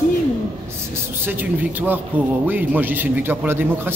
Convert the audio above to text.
C'est une victoire pour, oui, moi je dis c'est une victoire pour la démocratie.